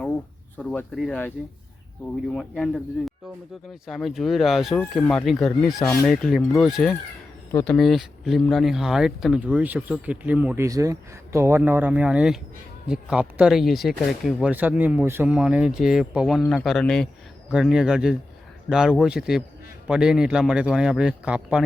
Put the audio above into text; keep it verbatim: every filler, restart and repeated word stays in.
નવું શરૂઆત કરી રહ્યા છે, તો વિડીયોમાં એન્ડ તક જોજો. તો મિત્રો, તમે સામે જોઈ રહ્યા છો કે મારી ઘરની સામે એક લીમડો છે. તો તમે લીમડાની હાઇટ તમે જોઈ શકશો કેટલી મોટી છે. તો અવારનવાર અમે આને જે કાપતા રહીએ છીએ, કારણ કે વરસાદની મોસમમાં અને જે પવનના કારણે ઘરની આગળ જે ડાળ હોય છે તે પડે નહીં, એટલા માટે તો આને આપણે કાપવાની.